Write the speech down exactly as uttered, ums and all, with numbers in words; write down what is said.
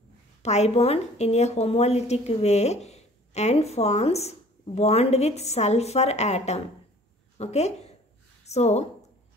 Pi bond in a homolytic way and forms bond with sulfur atom. Okay, so.